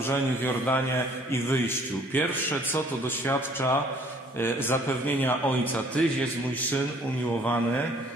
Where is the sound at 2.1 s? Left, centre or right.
Centre.